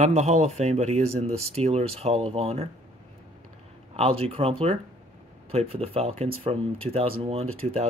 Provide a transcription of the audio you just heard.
Not in the Hall of Fame, but he is in the Steelers Hall of Honor. Alge Crumpler played for the Falcons from 2001 to